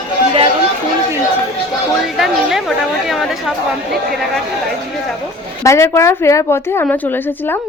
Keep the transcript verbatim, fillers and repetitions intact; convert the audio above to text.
দিদা এখন ফুল কিনছি, ফুলটা নিলে মোটামুটি আমাদের সব কমপ্লিট কেনাকাটি, বাড়ি থেকে যাবো। বাজার করার ফেরার পথে আমরা চলে এসেছিলাম।